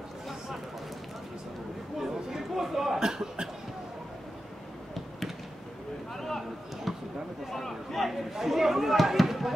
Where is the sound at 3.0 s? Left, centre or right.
Centre.